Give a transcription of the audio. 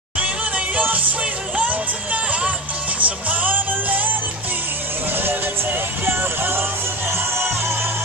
Dreaming of your sweet love tonight. So mama, let it be. Let me take you home tonight.